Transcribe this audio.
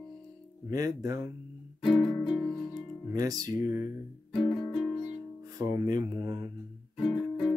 Mesdames, Messieurs, formez-moi.